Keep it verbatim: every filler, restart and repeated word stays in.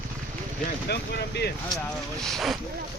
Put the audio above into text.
બે.